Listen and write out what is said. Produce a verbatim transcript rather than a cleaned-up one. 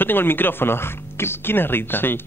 Yo tengo el micrófono. ¿Quién es Rita? Sí.